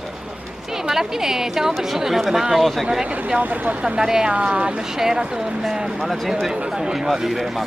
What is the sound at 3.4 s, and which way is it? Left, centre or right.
Speech, right.